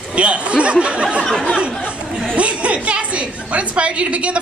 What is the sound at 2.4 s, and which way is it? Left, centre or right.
A woman's voice, right.